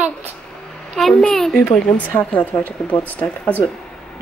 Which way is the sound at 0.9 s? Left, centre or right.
Centre.